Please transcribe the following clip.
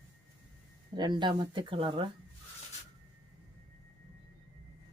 രണ്ടാമത്തെ കളറ്.